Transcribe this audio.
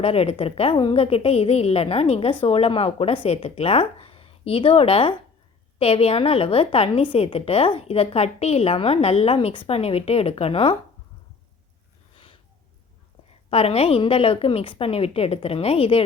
எடுத்திருக்கேன். உங்ககிட்ட இது இல்லைன்னா நீங்கள் சோள மாவு கூட சேர்த்துக்கலாம். இதோட தேவையான அளவு தண்ணி சேர்த்துட்டு இதை கட்டி இல்லாமல் நல்லா மிக்ஸ் பண்ணி விட்டு எடுக்கணும். பாருங்கள், இந்த அளவுக்கு மிக்ஸ் பண்ணி விட்டு எடுத்துருங்க. இதை.